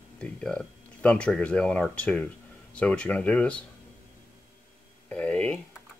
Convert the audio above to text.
The thumb triggers, the LNR2. So what you're going to do is A.